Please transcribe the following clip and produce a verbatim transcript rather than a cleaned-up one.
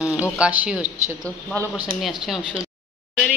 ও কাশি হচ্ছে, তো ভালো করছেন নিয়ে আসছেন ওষুধ।